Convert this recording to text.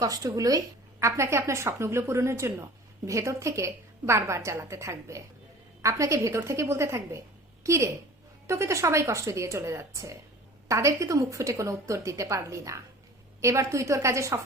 কষ্টগুলোই আপনাকে আপনার স্বপ্নগুলো পূরণের জন্য ভেতর থেকে বারবার জ্বালাতে থাকবে। আপনাকে ভেতর থেকে বলতে থাকবে, কি রে, তোকে তো সবাই কষ্ট দিয়ে চলে যাচ্ছে, তাদেরকে তো মুখ ফুটে কোনো উত্তর দিতে পারলি না, এবার তুই তোর কাজে সফল।